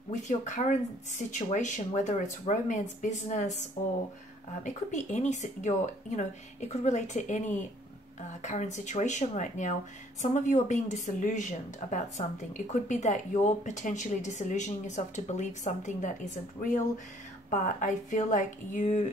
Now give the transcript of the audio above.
With your current situation, whether it's romance, business, or it could be any, your, you know, it could relate to any current situation right now. Some of you are being disillusioned about something. It could be that you're potentially disillusioning yourself to believe something that isn't real, but I feel like you